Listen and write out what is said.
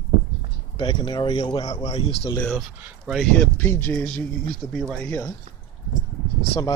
Back in the area where I used to live. Right here, PJ's used to be right here. Somebody.